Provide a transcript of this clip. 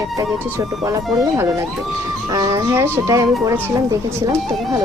একটা কিছু ছোটো পলা পরলে ভালো লাগবে। হ্যাঁ, সেটাই আমি পরেছিলাম, দেখেছিলাম, তবে ভালো।